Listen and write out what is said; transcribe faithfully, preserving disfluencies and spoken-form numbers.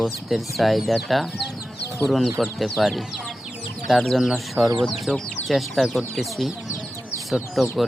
গোস্তের চাহিদাটা পূরণ করতে পারি, তার জন্য সর্বোচ্চ চেষ্টা করতেছি ছোট্ট করে।